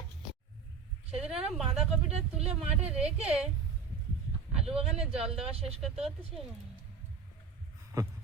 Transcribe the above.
সেদিন আমরা বাঁধাকপিটা তুলে মাঠে রেখে আলু বাগানে জল দেওয়া শেষ করতে করতে।